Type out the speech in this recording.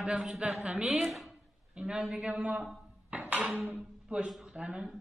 دم شده خمیر. اینا دیگه ما پوش پختنم.